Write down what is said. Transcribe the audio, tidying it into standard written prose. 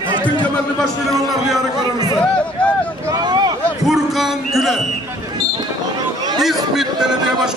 Altın kemerli başpehlivanlar diyarı Karamürsel. Furkan Güler. İzmit Belediye Başkanı.